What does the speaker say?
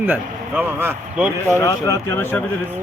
Tamam ha. Rahat rahat yanaşabiliriz.